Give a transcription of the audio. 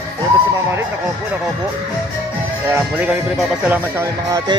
Ayan po si Mama Rick, nakaupo, nakaupo. Kaya muli kami po papasalamat sa aming mga ate.